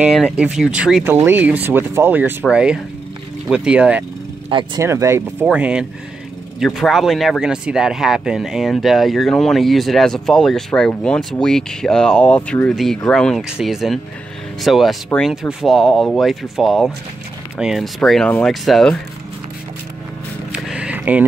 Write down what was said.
And if you treat the leaves with the foliar spray, with the Actinovate beforehand, you're probably never going to see that happen, and you're going to want to use it as a foliar spray once a week all through the growing season. So spring through fall, all the way through fall, and spray it on like so. And